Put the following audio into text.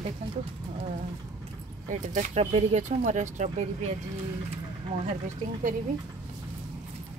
ଦେଖନ୍ତୁ, ଏଇଟା ତ ଷ୍ଟ୍ରବେରୀ ଗଛ। ମୋର ଷ୍ଟ୍ରବେରୀ ବି ଆଜି ମୁଁ ହାରଭେଷ୍ଟିଂ କରିବି।